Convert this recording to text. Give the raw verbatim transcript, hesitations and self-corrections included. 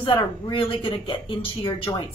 That are really gonna get into your joints.